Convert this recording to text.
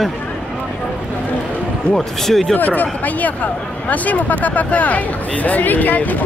Вот, все идет. Всё, Тёмка, поехал. Машину пока-пока.